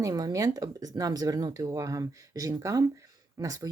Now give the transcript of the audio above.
Момент нам звернути увагу жінкам на свою.